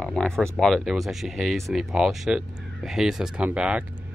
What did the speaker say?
When I first bought it, it was actually haze and they polished it. The haze has come back.